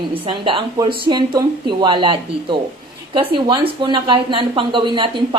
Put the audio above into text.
100% tiwala dito. Kasi once po na kahit na ano pang gawin natin.